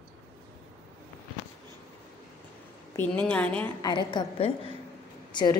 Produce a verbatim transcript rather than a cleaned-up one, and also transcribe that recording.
പിന്നെ ഞാൻ അര കപ്പ് ചെറു